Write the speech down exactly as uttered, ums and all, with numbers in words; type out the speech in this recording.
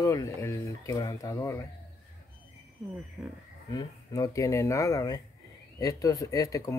El, el quebrantador, ¿ve? Uh-huh. ¿Mm? No tiene nada, ¿ve? Esto es, este como